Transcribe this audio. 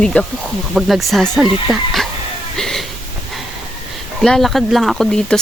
Ako kapag nagsasalita. Lalakad lang ako dito.